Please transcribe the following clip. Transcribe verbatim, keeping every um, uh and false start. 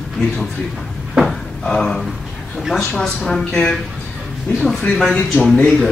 میلتون فریدمن. خدمت شما عرض کنم که میلتون فریدمن یه جمله.